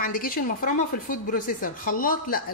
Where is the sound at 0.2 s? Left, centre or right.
Left.